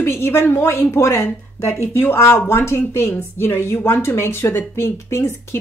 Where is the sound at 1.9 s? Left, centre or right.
Left.